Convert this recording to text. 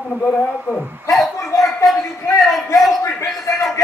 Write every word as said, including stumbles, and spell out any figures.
I'm gonna blow the house up. Call Duty, why the fuck is you playing on Grove Street, bitch? This ain't no